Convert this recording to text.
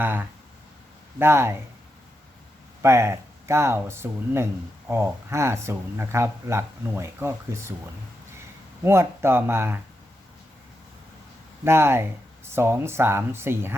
ได้ 8901 ออก 50 นะครับ หลักหน่วยก็คือ 0 งวดต่อมา ได้ 2 3 4